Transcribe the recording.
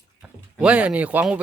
เว้ยอันนี้ของ